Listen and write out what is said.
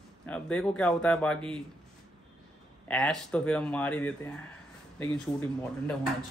अब देखो क्या होता है, बाकी ऐश तो फिर हम मार ही देते हैं, लेकिन शूट इम्पोर्टेंट है, होना चाहिए।